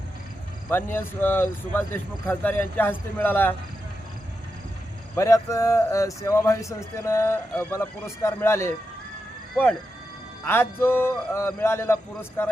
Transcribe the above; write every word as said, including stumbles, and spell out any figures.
माननीय सु- सुभाष देशमुख खासदार यांच्या हस्ते मिळाला. बऱ्याच अ, सेवाभावी संस्थेनं अ, मला पुरस्कार मिळाले, पण आज जो अ, मिळालेला पुरस्कार.